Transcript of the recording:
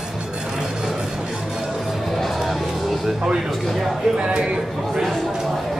A little bit. How are you doing? Good, man.